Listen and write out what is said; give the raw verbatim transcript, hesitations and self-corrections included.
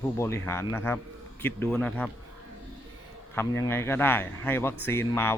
ผู้บริหารนะครับ คิดดูนะครับ ทำยังไงก็ได้ให้วัคซีนมา